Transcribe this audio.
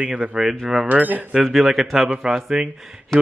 In the fridge, remember? There'd be like a tub of frosting. He